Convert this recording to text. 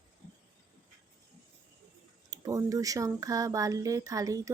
বন্ধুর সংখ্যা বাড়লে তাহলেই তো।